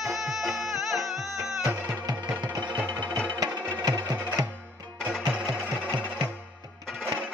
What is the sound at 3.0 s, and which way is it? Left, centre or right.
Music, left.